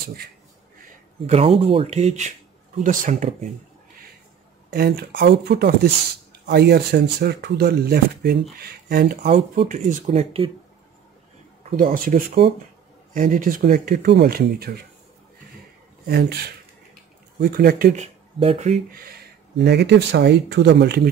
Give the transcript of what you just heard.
Ground voltage to the center pin and output of this IR sensor to the left pin, and output is connected to the oscilloscope and it is connected to multimeter, and we connected battery negative side to the multimeter.